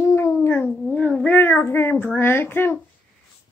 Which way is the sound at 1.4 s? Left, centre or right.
Left.